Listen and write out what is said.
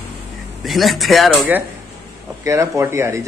देखना तैयार हो गया, अब कह रहा पॉटी आ रही।